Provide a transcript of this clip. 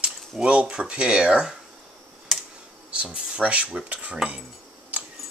We'll prepare some fresh whipped cream.